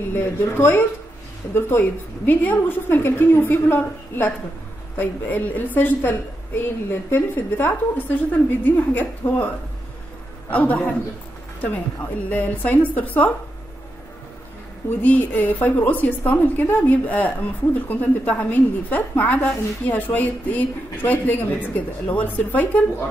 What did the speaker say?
ال deltoid medial، وشفنا ال calcaneofibular lateral. طيب ال sagittal إيه ال benefit بتاعته؟ ال sagittal بيديني حاجات هو أوضح حاجة. تمام. ال sinus tarsi، ودي fibro-osseous tunnel كده، بيبقى المفروض ال content بتاعها mainly fat، ما عدا ان فيها شوية إيه، شوية ligaments كده، اللي هو ال cervical.